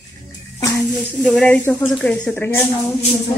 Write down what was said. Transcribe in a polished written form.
Ay, Dios, le hubiera dicho a José que se trajera una bolsa.